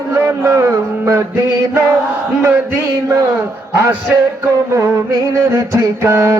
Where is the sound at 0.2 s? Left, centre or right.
Right.